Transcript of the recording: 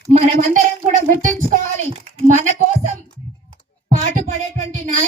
మనమందరం కూడా గుర్తుంచుకోవాలి, మన కోసం పాటుపడేటువంటి.